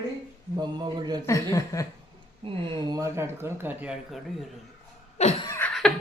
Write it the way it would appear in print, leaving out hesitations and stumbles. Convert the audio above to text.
ಮೊಮ್ಮಗಳ ಜೊತೆಲಿ ಮಾತಾಡ್ಕೊಂಡು ಕತೆ ಆಡ್ಕೊಂಡು ಇರೋದು.